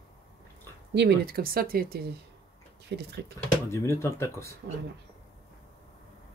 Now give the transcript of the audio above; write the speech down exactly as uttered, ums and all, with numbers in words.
dix minutes comme ça, tu, tu, tu fais des trucs. En dix minutes, un tacos. Voilà.